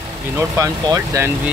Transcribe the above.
We not find fault, then we